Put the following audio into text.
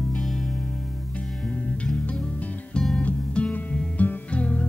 (no speech)